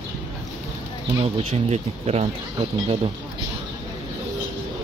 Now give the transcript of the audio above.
Много очень летних веранд в этом году.